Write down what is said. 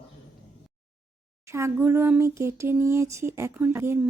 শাকগুলো আমি কেটে নিয়েছি। এখন শাকের।